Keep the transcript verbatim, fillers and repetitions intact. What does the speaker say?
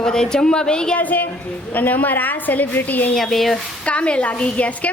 બધા જમવા બેસી ગયા છે અને અમારા આ સેલિબ્રિટી અહીંયા બે કામે લાગી ગયા છે. કેમ?